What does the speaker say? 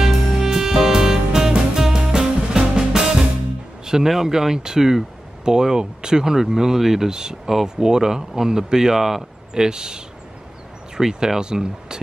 So now I'm going to boil 200 milliliters of water on the BRS 3000T.